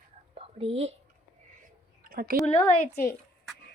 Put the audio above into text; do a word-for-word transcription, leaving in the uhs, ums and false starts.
বাপরে, কতগুলো হয়েছে।